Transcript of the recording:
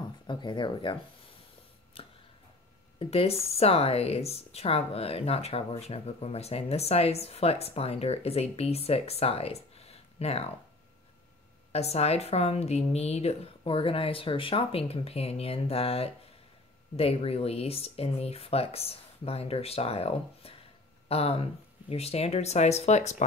Okay, there we go. This size, not traveler's notebook, what am I saying? This size flex binder is a B6 size. Now, aside from the Mead OrganizeHer Shopping Companion that they released in the flex binder style, your standard size flex